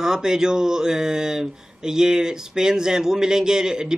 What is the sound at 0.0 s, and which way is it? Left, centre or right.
A man's voice, centre.